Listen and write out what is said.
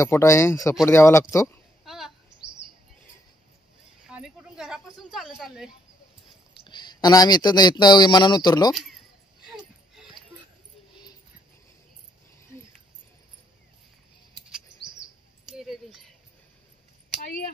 Support आहे, support द्यावा लागतो. आम्ही कुठून घरापासून चालत आलोय. आणि आम्ही इथं विमानानं उतरलो. धीरे धीरे. आई.